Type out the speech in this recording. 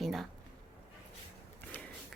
이나.